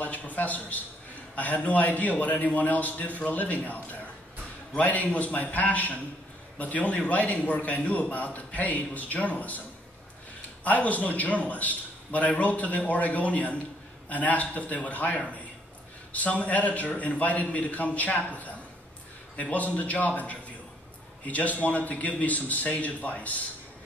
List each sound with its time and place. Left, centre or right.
0.0 s a man's voice: left
10.6 s a man's voice: left
19.5 s a man's voice: left